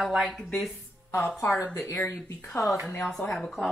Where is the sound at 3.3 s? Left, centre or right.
Centre.